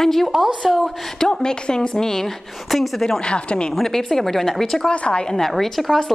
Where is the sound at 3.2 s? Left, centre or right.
Left.